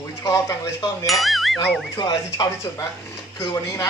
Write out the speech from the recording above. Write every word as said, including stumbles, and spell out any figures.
ชอบจังเลยช่วงเนี้ยนะครับผมเป็นช่วงอะไรที่ชอบที่สุดนะ คือวันนี้นะ